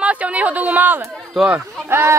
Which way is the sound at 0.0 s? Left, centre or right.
Right.